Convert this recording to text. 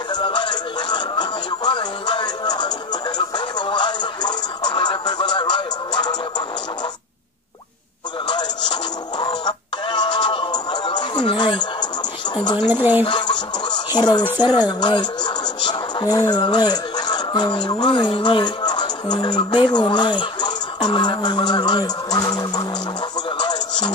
I'm doing my thing. Head of the federal way. Way, way, baby, night. I'm.